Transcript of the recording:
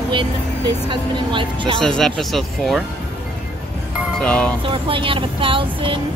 Win this husband and wife challenge. This is episode 4. So we're playing out of 1,000.